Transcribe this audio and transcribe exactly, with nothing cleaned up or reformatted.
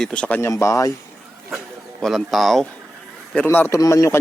Dito sa kanyang bahay. Walang tao. Pero narito naman yung